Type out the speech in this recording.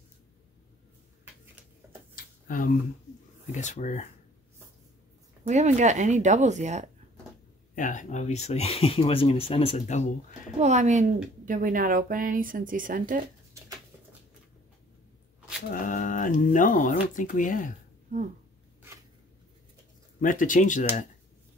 I guess we're... We haven't got any doubles yet. Yeah, obviously he wasn't going to send us a double. Well, I mean, did we not open any since he sent it? No, I don't think we have. Oh. Might have to change that.